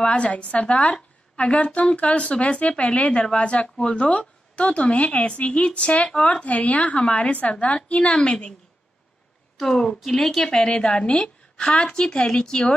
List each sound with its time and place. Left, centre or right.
0.0 s a woman's voice: left
9.6 s a woman's voice: centre